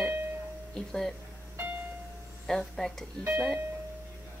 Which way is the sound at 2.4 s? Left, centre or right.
Centre.